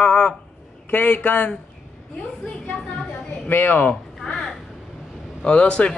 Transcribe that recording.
好，可以跟。 Did you sleep just now, Tiaote? 没有。啊？我都睡不。